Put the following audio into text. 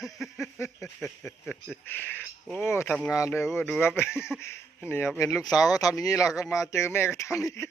โอ้ทำงานเลยโอ้ดูครับ นี่ครับเป็นลูกสาวเขาทำอย่างนี้เราก็มาเจอแม่ก็ทำอีก